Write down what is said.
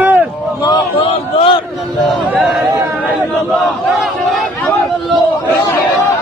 الله أكبر. لا إله إلا الله.